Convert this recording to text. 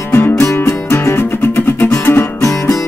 (no speech)